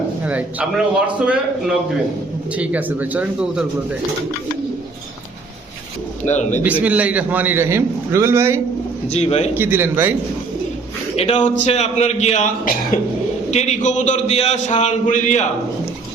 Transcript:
Right. আপনারা হোয়াটসঅ্যাপে knock দিবেন। ঠিক আছে ভাই, চলেন কবুতরগুলো দেখেন। বিসমিল্লাহির রহমানির রহিম। রুবেল ভাই। জি ভাই। কি দিলেন ভাই? এটা হচ্ছে আপনার গিয়া টেরি কবুতর দিয়া সাহারানপুরি দিয়া।